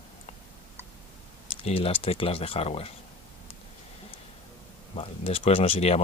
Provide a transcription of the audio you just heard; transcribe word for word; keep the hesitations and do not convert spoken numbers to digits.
Y las teclas de hardware. Vale, después nos iríamos.